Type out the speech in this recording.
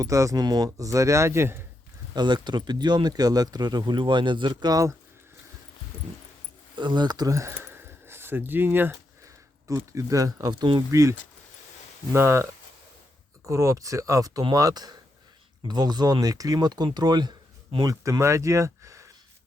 Крутезному заряді, електропідйомники, електрорегулювання дзеркал, електросидіння. Тут іде автомобіль на коробці автомат, двохзонний клімат-контроль, мультимедіа.